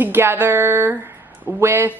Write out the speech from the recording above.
Together with